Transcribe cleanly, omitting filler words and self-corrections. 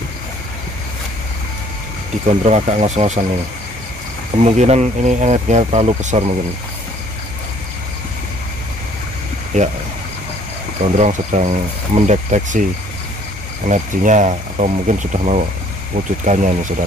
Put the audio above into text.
Digondrong agak ngos-ngosan ini. Kemungkinan ini energinya terlalu besar mungkin. Ya, Gondrong sedang mendeteksi energinya atau mungkin sudah mau wujudkannya ini, saudara.